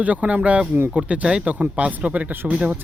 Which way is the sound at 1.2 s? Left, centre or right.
Right.